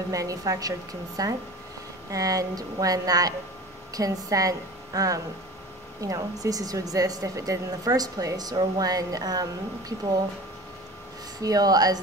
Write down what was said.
Manufactured consent, and when that consent, ceases to exist, if it did in the first place, or when people feel as